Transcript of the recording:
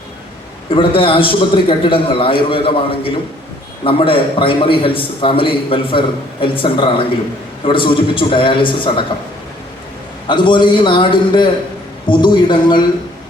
ഇവിടുത്തെ ആശുപത്രി കെട്ടിടങ്ങൾ ആയുർവേദമാണെങ്കിലും നമ്മുടെ primary health family welfare health centre ആണെങ്കിലും ഇവിടെ സൂചിപ്പിച്ചു ഡയാലിസിസ് അടക്കം. അതുപോലെ ഈ നാടിന്റെ പൊതു ഇടങ്ങൾ.